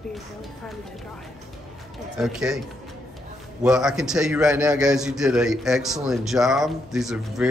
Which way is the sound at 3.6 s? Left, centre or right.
Centre.